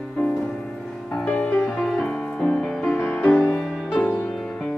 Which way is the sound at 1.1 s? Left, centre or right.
Centre.